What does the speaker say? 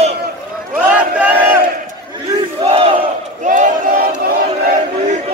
Πάρτε πίσω τον.